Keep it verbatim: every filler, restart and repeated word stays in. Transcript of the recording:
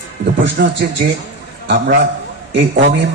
কিন্তু প্রশ্ন হচ্ছে যে আমরা এই অমীমাংসিত।